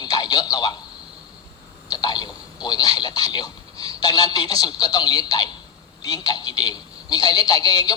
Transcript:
ไก่เยอะระวัง จะตายเร็วป่วยง่ายและตายเร็วดังนั้นดีที่สุดก็ต้องเลี้ยงไก่ เลี้ยงไก่กินเอง มีใครเลี้ยงไก่เองยก